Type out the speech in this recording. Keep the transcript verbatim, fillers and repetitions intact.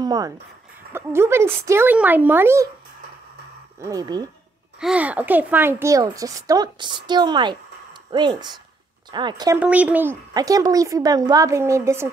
Month. But you've been stealing my money? Maybe. Okay, fine, deal. Just don't steal my rings. I can't believe me. I can't believe you've been robbing me this